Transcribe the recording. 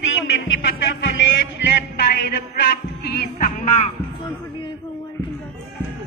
Mendipathar College, led by the Craft T. Sangma.